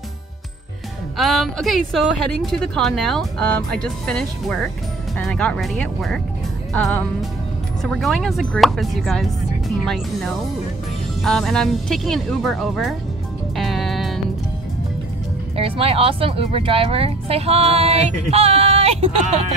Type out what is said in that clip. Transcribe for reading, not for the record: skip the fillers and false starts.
Okay, so heading to the con now. I just finished work and I got ready at work. So we're going as a group, as you guys might know. And I'm taking an Uber over, and there's my awesome Uber driver. Say hi! Hi! Hi!